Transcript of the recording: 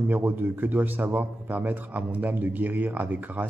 Numéro 2. Que dois-je savoir pour permettre à mon âme de guérir avec grâce?